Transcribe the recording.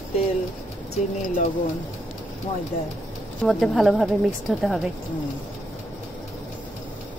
তেল, চিনি, লবণ, ময়দা মধ্যে ভালোভাবে মিক্সড হতে হবে।